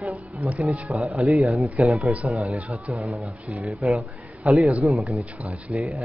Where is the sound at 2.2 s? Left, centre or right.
Centre.